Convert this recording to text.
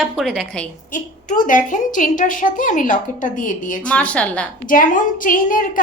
করে দেখাই। একটু দেখেন, চেইনটার সাথে আমি লকেটটা দিয়ে দিয়েছি। মাশাআল্লাহ। যেমন চেইনের।